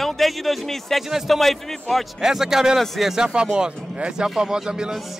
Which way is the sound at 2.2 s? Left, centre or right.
Centre.